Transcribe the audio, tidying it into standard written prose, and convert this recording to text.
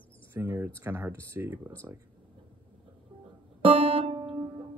Finger, it's kind of hard to see, but it's like.